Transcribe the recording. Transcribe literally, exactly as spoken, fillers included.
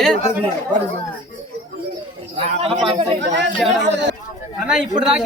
అన్న ఇప్పుడు దాకా.